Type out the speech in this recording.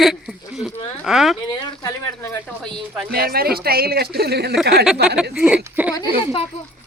నేను ఏదో ఒకటి చలి పెడుతున్నా కాబట్టి ఒక ఈ పని. నేను మరి స్టైల్ గా స్టూల్ మీద కాళ్ళు పారేసి. పోనీలే పాపం.